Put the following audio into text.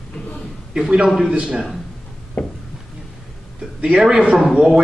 If we don't do this now. The area from Warwick